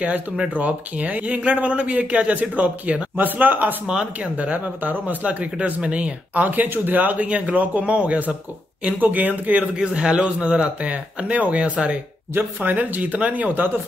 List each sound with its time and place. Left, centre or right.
0.6 s speech: right
3.8 s speech: centre